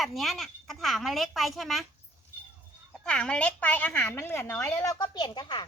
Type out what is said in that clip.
แบบเนี้ยเนี่ยกระถางมันเล็กไปใช่ไหม กระถางมันเล็กไปอาหารมันเหลือน้อยแล้วเราก็เปลี่ยนกระถาง